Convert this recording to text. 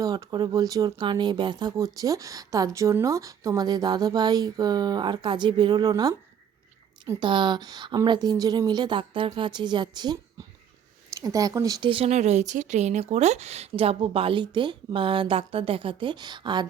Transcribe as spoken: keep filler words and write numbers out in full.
Hot করে বলছে ওর কানে ব্যথা করছে, তার জন্য তোমাদের দাদাভাই আর কাজে বেরোলো না। তা আমরা তিনজনে মিলে ডাক্তার কাছে যাচ্ছি। তা এখন স্টেশনে রয়েছি, ট্রেনে করে যাব বালিতে ডাক্তার দেখাতে। আর।